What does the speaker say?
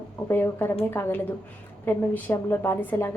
ఉపయోగకరమే కాగలదు. ప్రేమ విషయంలో బానిసలాగా.